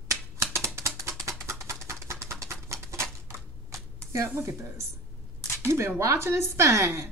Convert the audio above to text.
Yeah, look at this. You've been watching and spying.